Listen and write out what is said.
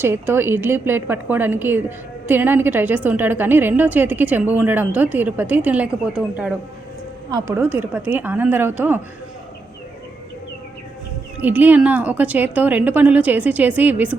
చేత్తో ఇడ్లీ ప్లేట్ పట్టుకోవడానికి తినడానికి ట్రై చేస్తూ ఉంటాడు. కానీ రెండో చేతికి చెంబు ఉండడంతో తిరుపతి తినలేకపోతూ ఉంటాడు. అప్పుడు తిరుపతి ఆనందరావుతో, ఇడ్లీ అన్న ఒక చేత్తో రెండు పనులు చేసి చేసి విసుగు.